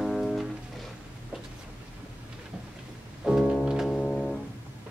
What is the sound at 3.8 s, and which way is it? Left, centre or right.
Music, centre.